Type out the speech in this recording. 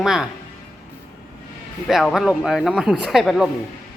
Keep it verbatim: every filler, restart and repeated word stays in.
มา ไปเอาพัดลมเออน้ำมันไม่ใช่พัดลมนี่